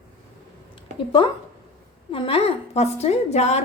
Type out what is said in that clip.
இப்போ நம்ம first jar.